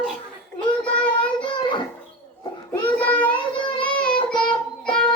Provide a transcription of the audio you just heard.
হৃদয় জুড়ে, হৃদয় জুড়ে দেখতাম।